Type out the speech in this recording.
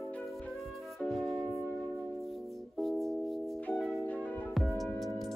(no speech)